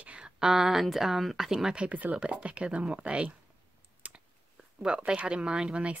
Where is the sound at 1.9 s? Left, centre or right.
Right.